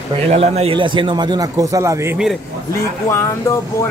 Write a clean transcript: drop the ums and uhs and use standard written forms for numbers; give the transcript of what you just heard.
Oye, la Nayeli haciendo más de una cosa a la vez, mire, licuando por